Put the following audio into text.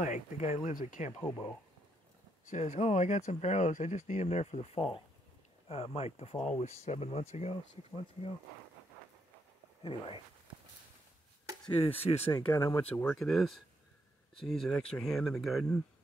Mike, the guy who lives at Camp Hobo, says, oh, I got some barrows. I just need them there for the fall. Mike, the fall was 7 months ago, 6 months ago. Anyway, she was saying, God, how much of work it is. She needs an extra hand in the garden.